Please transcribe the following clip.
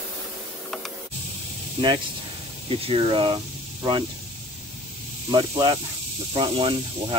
Next, get your front mud flap. The front one will have